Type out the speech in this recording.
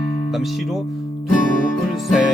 그 다음에 C로 둘, 셋.